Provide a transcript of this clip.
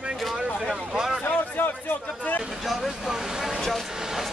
Վсё, всё, всё, կպցրեք։ Վճարել կամ։